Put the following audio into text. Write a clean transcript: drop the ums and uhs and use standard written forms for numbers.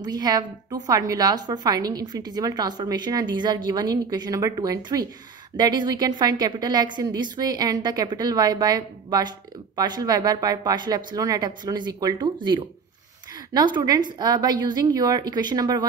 We have two formulas for finding infinitesimal transformation, and these are given in equation number 2 and 3. That is, we can find capital X in this way and the capital Y by partial y bar by partial epsilon at epsilon is equal to 0. Now students, by using your equation number 1